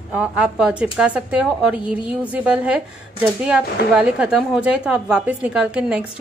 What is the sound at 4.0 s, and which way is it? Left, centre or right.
A woman's voice, centre.